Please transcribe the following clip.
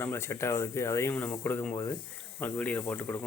உடம்புல செட் ஆகிறதுக்கு அதையும் நம்ம கொடுக்கும்போது உங்களுக்கு வீடியோவில் போட்டு கொடுக்கும்.